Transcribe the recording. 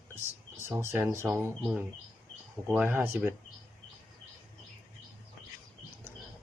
220,651.